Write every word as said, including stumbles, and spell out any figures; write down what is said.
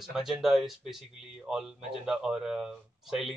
Magenta is basically all magenta or uh, sailing.